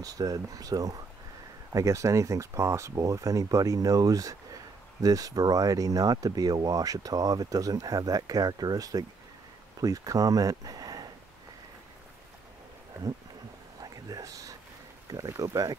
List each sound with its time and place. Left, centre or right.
0.0 s speech: right
13.7 s a sound: right
15.1 s speech: right